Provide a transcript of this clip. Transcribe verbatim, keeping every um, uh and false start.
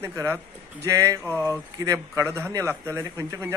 करात जे कितें कडधान्य लागतलें ते खंयच्या खंयच्या.